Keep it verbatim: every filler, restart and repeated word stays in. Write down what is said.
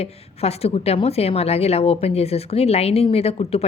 First కుట్టామో same అలాగే ఇలా open చేసేసుకుని లైనింగ్ మీద కుట్టు.